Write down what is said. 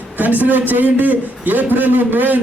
Consider చేయండి. April, May.